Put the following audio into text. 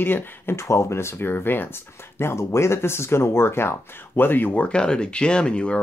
And 12 minutes if you're advanced. Now, the way that this is going to work out, whether you work out at a gym and you are